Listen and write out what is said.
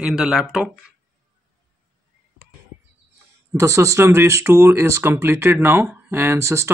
In the laptop. The system restore is completed now and system.